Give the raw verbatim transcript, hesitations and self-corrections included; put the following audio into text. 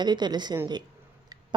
తెలిసింది.